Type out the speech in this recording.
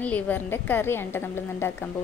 ലിവറിന്റെ കറിയാണ് കേട്ടോ നമ്മളിന്ന് ഉണ്ടാക്കാൻ പോകുന്നത്.